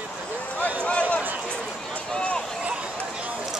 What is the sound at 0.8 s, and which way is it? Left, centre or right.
Run, left.